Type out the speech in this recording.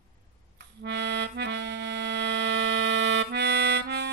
(no speech)